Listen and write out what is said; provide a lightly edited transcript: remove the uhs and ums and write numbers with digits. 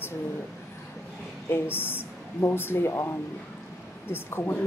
To is mostly on this.